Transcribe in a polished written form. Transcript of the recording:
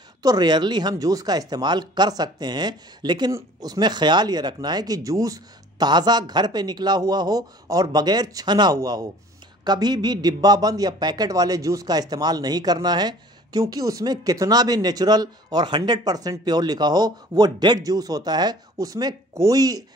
तो रेयरली हम जूस का इस्तेमाल कर सकते हैं, लेकिन उसमें ख्याल ये रखना है कि जूस ताज़ा घर पे निकला हुआ हो और बग़ैर छना हुआ हो। कभी भी डिब्बा बंद या पैकेट वाले जूस का इस्तेमाल नहीं करना है, क्योंकि उसमें कितना भी नेचुरल और 100% प्योर लिखा हो, वो डेड जूस होता है, उसमें कोई।